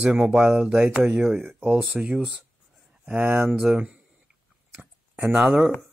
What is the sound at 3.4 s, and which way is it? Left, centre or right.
Speech, centre.